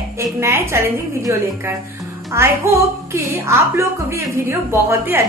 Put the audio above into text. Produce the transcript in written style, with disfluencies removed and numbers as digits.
एक नए challenging video लेकर। I hope कि आप लोग को भी ये वीडियो बहुत ही